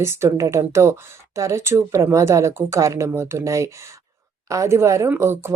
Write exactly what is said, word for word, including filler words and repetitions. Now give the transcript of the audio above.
స్తుండటంతో తరచూ ప్రమాదాలకు కారణమవుతున్నాయి. ఆదివారం ఓ.